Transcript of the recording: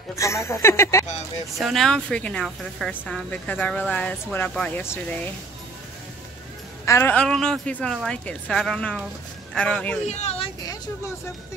So now I'm freaking out for the first time because I realized what I bought yesterday. I don't know if he's gonna like it, so I don't know. I don't even. You not like it? Andrew loves everything.